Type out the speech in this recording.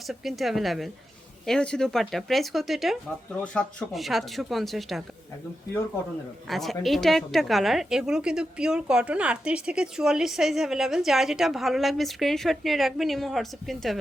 WhatsApp কিন্তু available. এ হচ্ছে dupatta. Price কত এটা? মাত্র 750। 750 টাকা। একদম পিওর কটনের। আচ্ছা, এটা একটা কালার, এগুলো কিন্তু পিওর কটন, 38 থেকে 44 সাইজ অ্যাভেলেবেল। যার যেটা ভালো লাগবে স্ক্রিনশট নিয়ে রাখবেন, ইমো হোয়াটসঅ্যাপ কিন্তু।